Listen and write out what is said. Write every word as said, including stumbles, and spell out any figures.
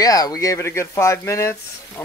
Yeah, we gave it a good five minutes.